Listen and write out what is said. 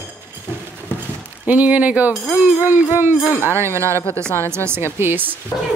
And you're going to go vroom, vroom, vroom, vroom. I don't even know how to put this on. It's missing a piece.